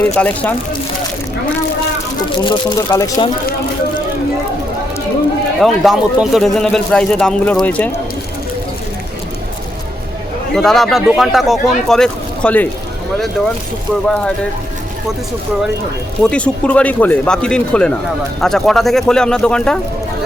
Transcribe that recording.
Collection, খুব সুন্দর সুন্দর কালেকশান এবং দাম অত্যন্ত রিজনেবল প্রাইসে দামগুলো রয়েছে। তো দাদা, আপনার দোকানটা কখন কবে খোলে? আমাদের দোকান শুক্রবার হাটের প্রতি শুক্রবারই খোলে। প্রতি শুক্রবারই খোলে, বাকি দিন খোলে না? না, বাকি। আচ্ছা, কটা থেকে খোলে আপনার দোকানটা?